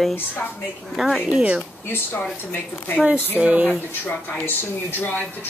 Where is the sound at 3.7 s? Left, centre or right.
Left.